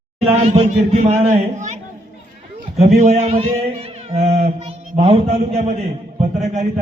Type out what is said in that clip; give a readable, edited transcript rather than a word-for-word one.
लहान पण कीर्ती महान आहे. कमी वयामध्ये माहूर तालुक्यामध्ये पत्रकारिता.